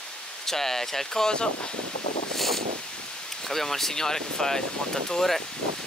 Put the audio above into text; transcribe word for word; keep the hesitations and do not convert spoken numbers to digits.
C'è, c'è il coso. Abbiamo il signore che fa il montatore.